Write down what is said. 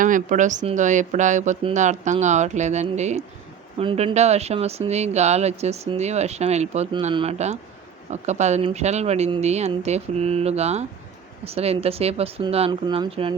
ఎప్పుడు వస్తుందో ఎప్పుడు ఆగిపోతుందో అర్థం కావట్లేదండి. ఉంటుంటే వర్షం వస్తుంది, గాలి వచ్చేస్తుంది, వర్షం వెళ్ళిపోతుంది అనమాట. ఒక 10 నిమిషాలు పడింది అంతే ఫుల్గా. అసలు ఎంతసేపు వస్తుందో అనుకున్నాం చూడండి.